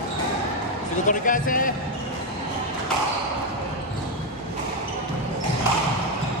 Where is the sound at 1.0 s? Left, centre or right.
Left.